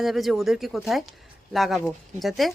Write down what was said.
যাবে যে ওদেরকে কোথায় লাগাবো, যাতে।